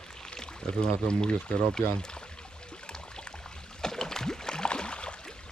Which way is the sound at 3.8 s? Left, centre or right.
Centre.